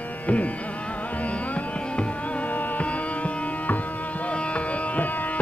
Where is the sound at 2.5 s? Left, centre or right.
Left.